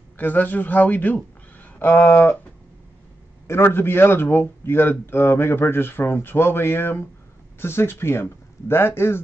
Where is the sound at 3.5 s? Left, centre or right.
Left.